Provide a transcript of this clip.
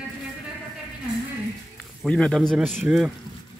Oui, mesdames et messieurs.